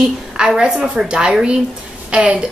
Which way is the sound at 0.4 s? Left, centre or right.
Centre.